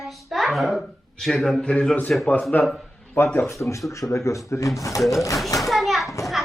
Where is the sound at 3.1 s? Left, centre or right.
Left.